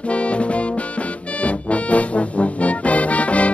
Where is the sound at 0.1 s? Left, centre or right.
Left.